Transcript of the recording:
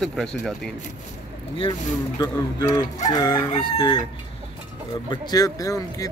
तक प्राइसेस जाती हैं इनकी? ये जो उसके बच्चे होते हैं उनकी।